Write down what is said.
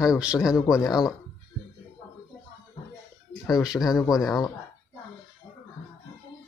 还有10天就过年了，还有10天就过年了。